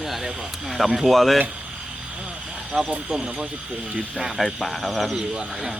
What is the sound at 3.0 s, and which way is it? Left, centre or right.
Speech, centre.